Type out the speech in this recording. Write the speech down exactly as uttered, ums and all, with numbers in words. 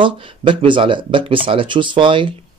بكبس على بكبس على choose file.